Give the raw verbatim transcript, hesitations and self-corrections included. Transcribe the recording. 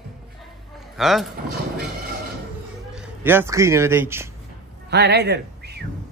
Ha? Ia-ți câinele de aici. Hai, Ryder!